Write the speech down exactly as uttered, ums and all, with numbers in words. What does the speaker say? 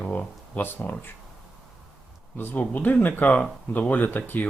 Його власноруч. Звук будильника доволі таки.